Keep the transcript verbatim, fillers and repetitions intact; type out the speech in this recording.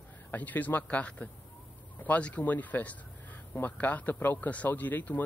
A gente fez uma carta, quase que um manifesto, uma carta para alcançar o direito humano.